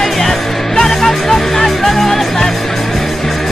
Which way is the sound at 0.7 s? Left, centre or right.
Centre.